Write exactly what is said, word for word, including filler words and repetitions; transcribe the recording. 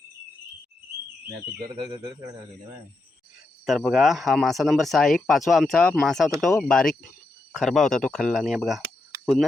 नाही, तू घर घर घर घर. तर बघा, हा मासा नंबर सहा. एक पाचवा आमचा मासा होता, तो बारीक खरबा होता, तो खाल्ला नाही. बघा, पुन्हा.